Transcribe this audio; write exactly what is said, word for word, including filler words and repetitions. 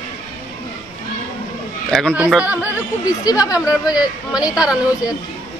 এখন তোমরা আমরা খুব বিশ্রীভাবে আমরা মানে তাড়ানো হয়েছে।